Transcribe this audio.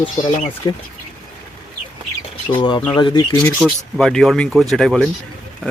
Course করালাম আজকে। তো আপনারা যদি কৃমির কোর্স বা ডিওয়ার্মিং কোর্স যেটাই বলেন,